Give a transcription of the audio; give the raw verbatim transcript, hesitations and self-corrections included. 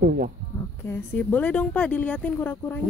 Ya. Oke, sip. Boleh dong Pak diliatin kura-kuranya.